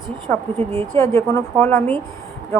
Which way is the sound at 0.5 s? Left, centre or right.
Right.